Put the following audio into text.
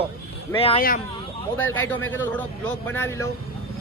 મેં અહીંયા મોબાઈલ કાઢ્યો, મેં કીધું થોડો બ્લોગ બનાવી લઉં.